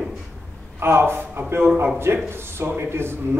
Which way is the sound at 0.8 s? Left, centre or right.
Right.